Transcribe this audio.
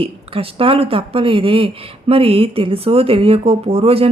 కష్టాలు తప్పలేదే. మరి తెలుసో తెలియకో పూర్వజన్మ.